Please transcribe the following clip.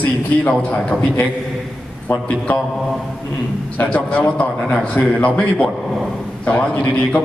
ซีนที่เราถ่ายกับพี่เอ็กซ์วันปิดกล้อง อืม แล้วจำได้ว่าตอนนั้นนะคือเราไม่มีบท แต่ว่าอยู่ดีๆก็